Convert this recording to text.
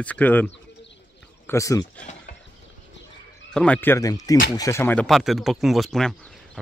Că sunt. Să nu mai pierdem timpul și așa mai departe, după cum vă spuneam.